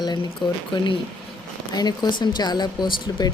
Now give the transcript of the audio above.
కోరుకొని ఆయన కోసం చాలా పోస్టులు.